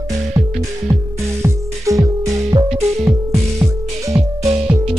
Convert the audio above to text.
(no speech)